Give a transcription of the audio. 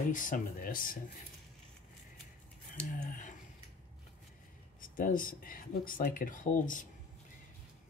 Some of this, and it looks like it holds.